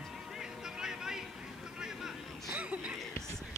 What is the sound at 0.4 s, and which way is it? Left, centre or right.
Music, centre.